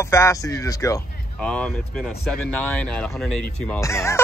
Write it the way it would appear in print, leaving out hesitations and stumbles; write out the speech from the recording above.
How fast did you just go? It's been a 7.9 at 182 miles an hour.